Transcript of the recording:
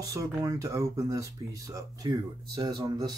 Also going to open this piece up too. It says on this